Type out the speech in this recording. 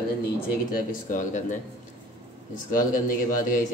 नीचे की तरफ स्क्रॉल करना है। स्क्रॉल करने के बाद गाइस।